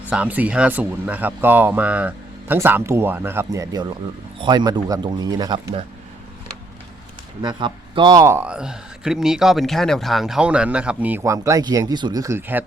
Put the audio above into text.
3450 นะครับ ก็มาทั้ง 3 ตัวนะครับเนี่ยเดี๋ยวค่อยมาดูกันตรงนี้นะครับ นะครับ ก็ คลิปนี้ก็เป็นแค่แนวทางเท่านั้นนะครับ มีความใกล้เคียงที่สุดก็คือแค่